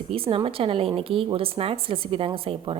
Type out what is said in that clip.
நம்ம சேனலில் இன்றைக்கி ஒரு ஸ்நாக்ஸ் ரெசிபி தாங்க செய்ய போகிறேன்.